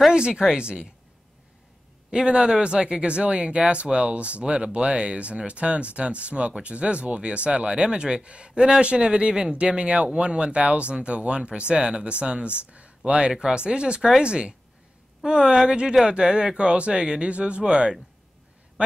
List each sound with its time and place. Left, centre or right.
0.1 s speech: right
2.0 s speech: right